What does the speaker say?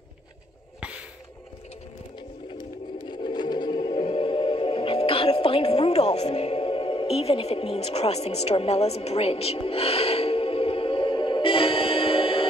I've gotta find Rudolph, even if it means crossing Stormella's bridge.